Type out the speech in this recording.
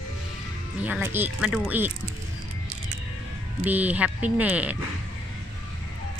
มีอะไรอีกมาดูอีก Be Happiness.